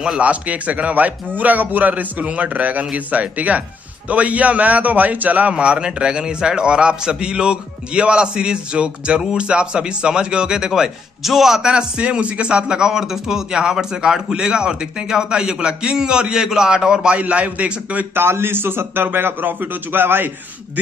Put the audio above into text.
Last के एक second में भाई पूरा का पूरा रिस्क लूंगा ड्रैगन की साइड, ठीक है। तो भैया मैं तो भाई चला मारने ड्रैगन की साइड, और आप सभी लोग ये वाला सीरीज जो जरूर से आप सभी समझ गए होंगे। देखो भाई जो आता है ना सेम उसी के साथ लगाओ, और दोस्तों यहाँ पर से कार्ड खुलेगा और देखते हैं क्या होता है। ये खुला किंग और ये खुला 8, और भाई लाइव देख सकते हो 4170 रुपए का प्रॉफिट हो चुका है भाई।